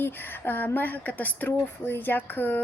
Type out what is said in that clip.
Мегакатастрофи, як